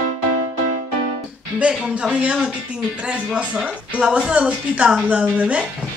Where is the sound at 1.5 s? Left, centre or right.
Right.